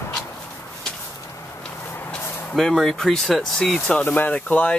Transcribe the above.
Memory preset seats, automatic lights.